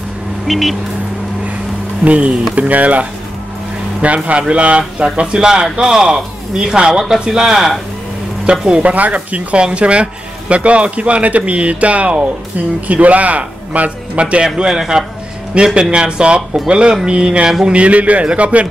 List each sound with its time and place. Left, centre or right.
0.5 s speech: centre
2.0 s a man's voice: right; by 7.7 s centre
8.5 s a man's voice: right
8.9 s speech: right
14.3 s a man's voice: right
17.7 s speech: right